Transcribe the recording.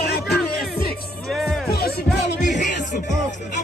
I put her at 6. Yeah. Plus she calling me handsome.